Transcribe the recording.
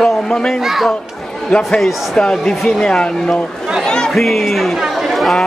Momento la festa di fine anno qui a